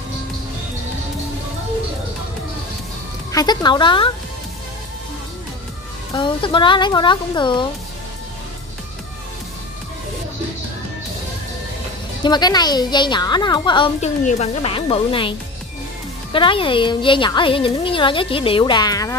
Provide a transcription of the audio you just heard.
Hay thích màu đó. Ừ, thích màu đó lấy màu đó cũng được. Nhưng mà cái này dây nhỏ nó không có ôm chân nhiều bằng cái bản bự này. Cái đó thì dây nhỏ thì nhìn giống như là nó chỉ điệu đà thôi.